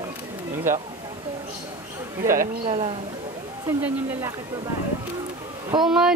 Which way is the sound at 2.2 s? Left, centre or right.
Centre.